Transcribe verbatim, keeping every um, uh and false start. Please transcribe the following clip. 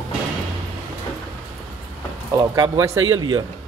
Olha lá, o cabo vai sair ali, ó.